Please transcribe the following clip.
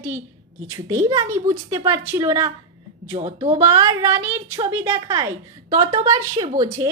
কিছুতেই রানী বুঝতে পারছিল না। যতবার রানীর ছবি দেখায় ততবার সে বোঝে।